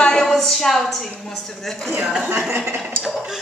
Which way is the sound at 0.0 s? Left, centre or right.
Centre.